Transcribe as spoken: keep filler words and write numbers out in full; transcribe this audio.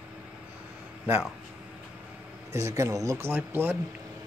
Now, is it gonna look like blood?